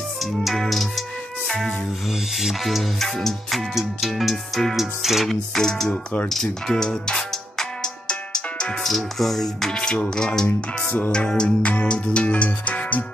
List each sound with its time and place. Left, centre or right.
0.2 s music: centre
2.0 s music: centre
8.8 s music: centre
9.8 s speech: centre
11.7 s music: left